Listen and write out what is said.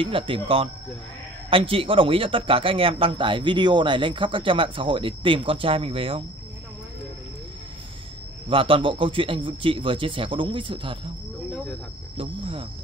Chính là tìm con. Anh chị có đồng ý cho tất cả các anh em đăng tải video này lên khắp các trang mạng xã hội để tìm con trai mình về không? Và toàn bộ câu chuyện anh chị vừa chia sẻ có đúng với sự thật không? Đúng với sự thật. Đúng hả?